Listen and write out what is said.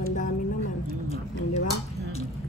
Ang dami naman. Di ba?